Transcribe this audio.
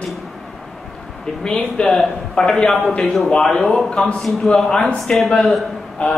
It means the Patavi Apo Tejo Vayo comes into an unstable